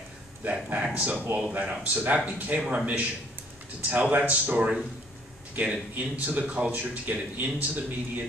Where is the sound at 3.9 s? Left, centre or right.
Right.